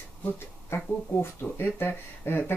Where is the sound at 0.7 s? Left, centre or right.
Left.